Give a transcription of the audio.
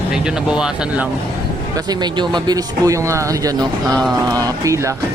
Medyo nabawasan lang. Kasi medyo mabilis po yung ano dyan, no, pila.